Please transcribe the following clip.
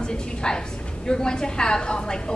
In two types. You're going to have like